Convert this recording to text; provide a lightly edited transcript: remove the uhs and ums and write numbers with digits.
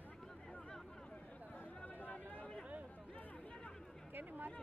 Kenny.